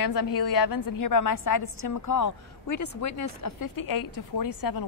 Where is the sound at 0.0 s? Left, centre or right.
Left.